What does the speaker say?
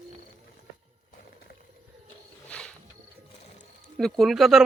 কিন্তু কলকাতার।